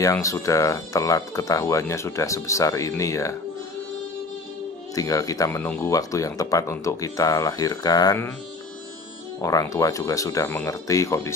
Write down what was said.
Yang sudah telat ketahuannya sudah sebesar ini ya. Tinggal kita menunggu waktu yang tepat untuk kita lahirkan. Orang tua juga sudah mengerti kondisi.